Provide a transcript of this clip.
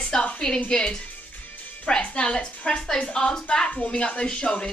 Start feeling good. Press. Now let's press those arms back, warming up those shoulders.